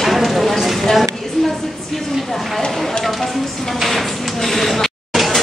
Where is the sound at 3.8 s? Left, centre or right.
Centre.